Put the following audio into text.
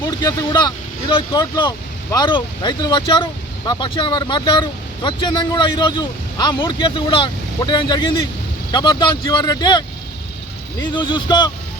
3 కేసులు కూడా ఈరోజు కోర్టులో వారు రైతులు వచ్చారు, మా పక్షాన వారు మాట్లాడారు. స్వచ్ఛందంగా కూడా ఈరోజు ఆ 3 కేసులు కూడా కొట్టేయడం జరిగింది. ఖబర్దార్ జీవన్ రెడ్డి, నీవు చూసుకో.